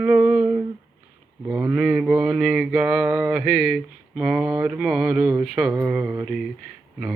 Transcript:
বনে বনে গাহে মর্মর স্বরে।